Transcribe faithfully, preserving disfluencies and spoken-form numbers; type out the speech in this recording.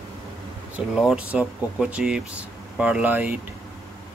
So lots of cocoa chips, perlite.